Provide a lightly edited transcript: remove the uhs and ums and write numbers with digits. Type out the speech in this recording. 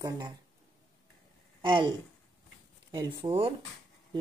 Color. L. L for